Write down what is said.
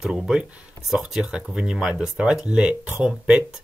Трубы. Sortir как вынимать, доставать. Les trompettes.